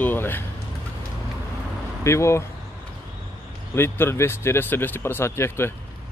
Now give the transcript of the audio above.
Ale pivo, litr 210, 250 těch, to je.